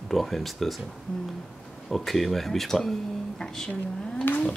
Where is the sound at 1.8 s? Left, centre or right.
Centre.